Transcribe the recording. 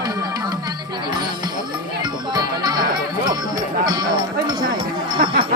ไม่ใช่